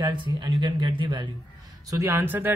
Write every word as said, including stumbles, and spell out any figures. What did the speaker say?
Calci and you can get the value. So the answer that